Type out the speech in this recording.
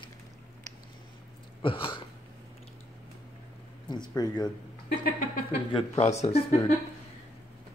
It's pretty good. Pretty good processed food.